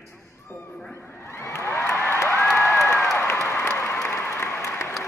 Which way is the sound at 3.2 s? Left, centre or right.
Left.